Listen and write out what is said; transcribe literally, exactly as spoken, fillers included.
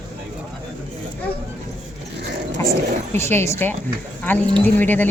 ಅಷ್ಟೇ ವಿಷಯ ಇಷ್ಟೇ. ಅಲ್ಲಿ ಹಿಂದಿನ ವಿಡಿಯೋದಲ್ಲಿ.